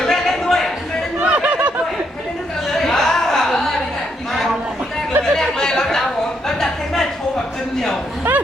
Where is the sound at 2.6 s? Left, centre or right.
Centre.